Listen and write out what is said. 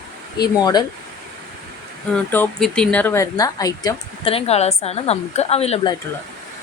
ഈ model top with inner വരുന്ന item. ഇത്രയും കളേഴ്സാണ് നമുക്ക് അവൈലബിൾ ആയിട്ടുള്ളത്.